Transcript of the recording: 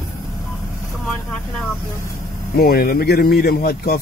Good morning. How can I help you? Morning. Let me get a medium hot coffee.